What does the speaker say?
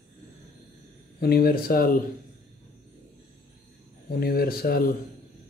Universal, Universal.